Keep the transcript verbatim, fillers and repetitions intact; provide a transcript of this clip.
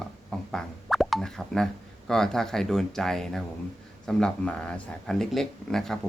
อองปังนะครับนะก็ถ้าใครโดนใจนะผมสำหรับหมาสายพันธุ์เล็กๆนะครับผม.